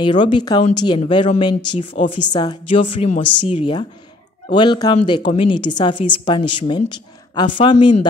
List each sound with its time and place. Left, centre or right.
0.0 s a woman's voice: centre